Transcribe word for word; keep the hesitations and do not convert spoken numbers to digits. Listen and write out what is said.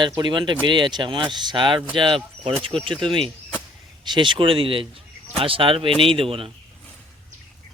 পরিমাণটা বেড়ে যাচ্ছে। আমার সার্ফ যা খরচ করছো তুমি, শেষ করে দিলে, আর সার্ফ এনেই দেবো না।